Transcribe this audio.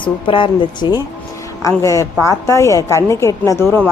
சூப்பராக இருந்துச்சு. அங்கே பார்த்தா கண்ணுக்கு எட்டின தூரம்.